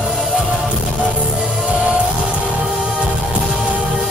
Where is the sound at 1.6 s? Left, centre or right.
Right.